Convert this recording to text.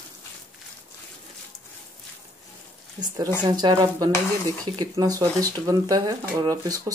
इस तरह से अचार आप बनाइए, देखिए कितना स्वादिष्ट बनता है। और आप इसको